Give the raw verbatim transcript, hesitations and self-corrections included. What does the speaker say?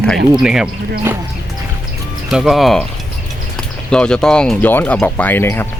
ถ่ายรูปนะครับ แล้วก็ เราจะต้องย้อนออกไปนะครับ